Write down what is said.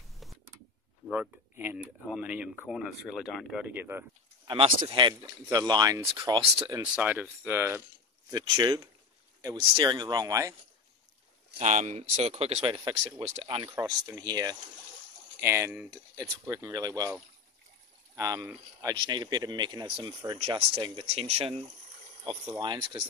Rope and aluminium corners really don't go together. I must have had the lines crossed inside of the tube. It was steering the wrong way. So the quickest way to fix it was to uncross them here, and it's working really well. I just need a better mechanism for adjusting the tension of the lines, because